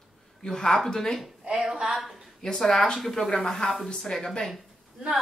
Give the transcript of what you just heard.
E o rápido, né? É, o rápido. E a senhora acha que o programa rápido esfrega bem? Não.